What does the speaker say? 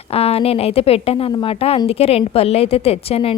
నేనైతే పెట్టాను అనమాట. అందుకే 2 పళ్ళు అయితే తెచ్చానండి.